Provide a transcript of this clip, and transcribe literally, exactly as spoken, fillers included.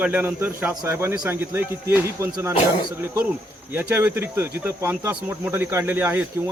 काढल्यानंतर शाह साहेबांनी सांगितलंय की तेही पंचनामे आम्ही सगळे करून याच्या व्यतिरिक्त जिथं पानतास मोठमोठाली काढलेले आहेत किंवा.